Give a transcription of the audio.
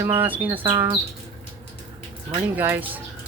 Mas minasan. Morning, guys.